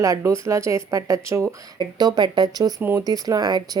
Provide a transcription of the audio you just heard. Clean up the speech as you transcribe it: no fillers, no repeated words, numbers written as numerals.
లడ్డూస్లా చేసి పెట్టచ్చు, బ్రెడ్తో పెట్టచ్చు, స్మూతీస్లో యాడ్.